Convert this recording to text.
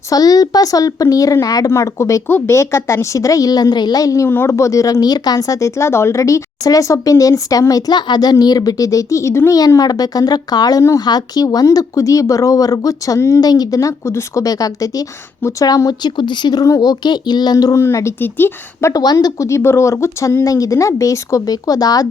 ಸ್ವಲ್ಪ ಸ್ವಲ್ಪ ನೀರನ್ನು ಆ್ಯಡ್ ಮಾಡ್ಕೋಬೇಕು, ಬೇಕಂತ ಅನಿಸಿದ್ರೆ, ಇಲ್ಲಂದ್ರೆ ಇಲ್ಲ. ಇಲ್ಲಿ ನೀವು ನೋಡ್ಬೋದು, ಇದ್ರಾಗ ನೀರು ಕಾಣಿಸತೈತ್ಲ, ಅದು ಆಲ್ರೆಡಿ ಬಸಳೆ ಸೊಪ್ಪಿಂದ ಏನು ಸ್ಟೆಮ್ ಐತ್ಲ, ಅದ ನೀರು ಬಿಟ್ಟಿದ್ದೈತಿ. ಇದನ್ನು ಏನು ಮಾಡ್ಬೇಕಂದ್ರೆ ಕಾಳನ್ನು ಹಾಕಿ ಒಂದು ಕುದಿ ಬರೋವರೆಗೂ ಚಂದಂಗೆ ಇದನ್ನು ಕುದಿಸ್ಕೋಬೇಕಾಗ್ತೈತಿ. ಮುಚ್ಚಳ ಮುಚ್ಚಿ ಕುದಿಸಿದ್ರೂ ಓಕೆ, ಇಲ್ಲಂದ್ರೂ ನಡಿತೈತಿ. ಬಟ್ ಒಂದು ಕುದಿ ಬರೋವರೆಗೂ ಚಂದಂಗೆ ಇದನ್ನು ಬೇಯಿಸ್ಕೋಬೇಕು. ಅದಾದ.